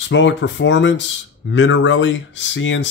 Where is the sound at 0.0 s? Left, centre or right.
Left.